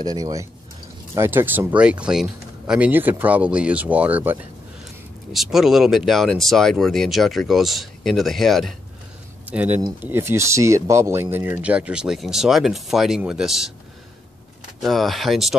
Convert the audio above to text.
Anyway, I took some Brakleen. I mean, you could probably use water, but just put a little bit down inside where the injector goes into the head, and then if you see it bubbling, then your injector's leaking. So I've been fighting with this. I installed